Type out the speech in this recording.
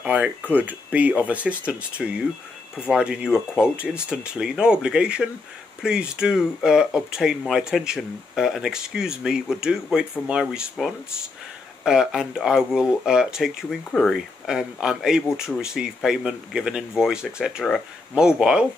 I could be of assistance to you, providing you a quote instantly, no obligation. Please do obtain my attention and excuse me would do. Wait for my response and I will take your inquiry. I'm able to receive payment, give an invoice, etc. Mobile.